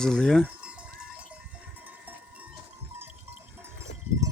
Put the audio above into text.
Yazılıyor.